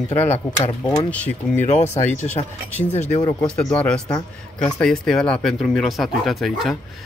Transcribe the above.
Între ăla cu carbon și cu miros aici, așa, 50 de euro costă doar ăsta, că ăsta este ăla pentru mirosat, uitați aici.